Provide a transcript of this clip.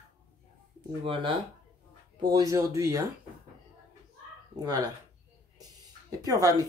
Voilà. Pour aujourd'hui, hein. Voilà. Et puis on va mixer.